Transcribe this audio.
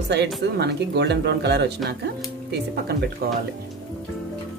Sides మనకి golden brown colour వచ్చినాక తీసి పక్కన పెట్టుకోవాలి.